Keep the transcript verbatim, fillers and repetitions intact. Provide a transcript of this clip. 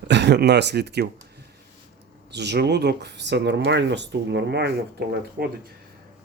Наслідків. Желудок, все нормально, стул нормально, в туалет ходить.